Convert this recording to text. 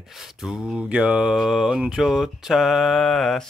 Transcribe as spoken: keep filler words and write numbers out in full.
두견조차.